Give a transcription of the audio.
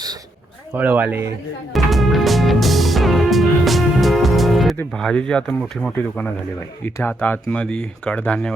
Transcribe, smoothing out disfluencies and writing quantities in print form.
फळवाले. ते भाजीची आता मोठी मोठी दुकानं झाली भाई. इथे आता आतमध्ये कडधान्य.